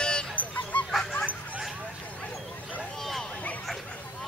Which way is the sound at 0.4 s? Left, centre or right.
Left.